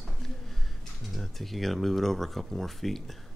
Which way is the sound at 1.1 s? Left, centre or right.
Centre.